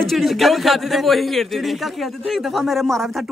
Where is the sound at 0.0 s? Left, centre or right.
Centre.